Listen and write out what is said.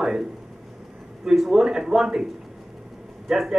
To its own advantage, just.